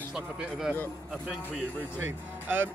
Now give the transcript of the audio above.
It's like a bit of a thing for you, routine.